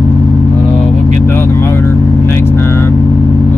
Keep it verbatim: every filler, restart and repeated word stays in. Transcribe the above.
But uh, we'll get the other motor next time.